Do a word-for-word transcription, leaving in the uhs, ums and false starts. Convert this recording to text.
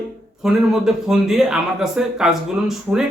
ফোনের মধ্যে ফোন দিয়ে আমার কাছে কাজগুলো শুনে।